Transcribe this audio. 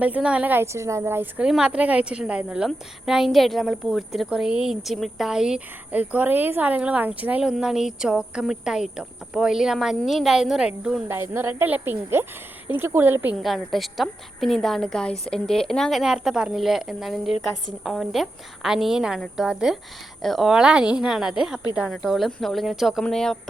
അമ്പലത്തിൽ നിന്ന് അങ്ങനെ കഴിച്ചിട്ടുണ്ടായിരുന്നില്ല, ഐസ്ക്രീം മാത്രമേ കഴിച്ചിട്ടുണ്ടായിരുന്നുള്ളൂ. പിന്നെ അതിന്റെ ആയിട്ട് നമ്മൾ പൂരത്തിന് കുറേ ഇഞ്ചി മിഠായി, കുറേ സാധനങ്ങൾ വാങ്ങിച്ചിട്ടുണ്ട്. അതിലൊന്നാണ് ഈ ചോക്ക മിഠായി കേട്ടോ. അപ്പോൾ അതിൽ ഞാൻ മഞ്ഞ ഉണ്ടായിരുന്നു, റെഡും ഉണ്ടായിരുന്നു. റെഡല്ല, പിങ്ക്. എനിക്ക് കൂടുതൽ പിങ്കാണ് കേട്ടോ ഇഷ്ടം. പിന്നെ ഇതാണ് ഗായ്സ് എന്റെ, ഞാൻ നേരത്തെ പറഞ്ഞില്ലേ എന്താണ് എന്റെ ഒരു കസിൻ, ഓന്റെ അനിയനാണ് കേട്ടോ അത്, ഓളെ അനിയനാണത്. അപ്പോൾ ഇതാണ് കേട്ടോ ഓളിങ്ങനെ ചോക്കമിഠായി.